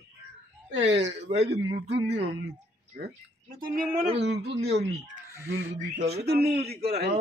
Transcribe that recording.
এ ভাই, নতুন নিয়ম নি? হ্যাঁ? নতুন নিয়ম মানে? নতুন নিয়ম নি, নুন দিতে হবে। শুধু নুন করা হয়।